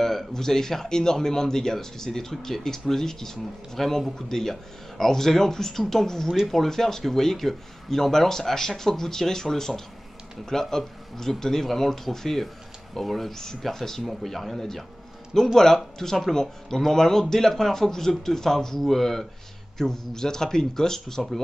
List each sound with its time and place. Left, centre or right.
0.0 s speech: centre